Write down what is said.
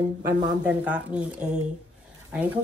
My mom then got me a ironco